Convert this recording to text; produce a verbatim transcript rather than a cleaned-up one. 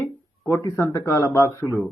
కోటి సంతకాల బాక్సులు.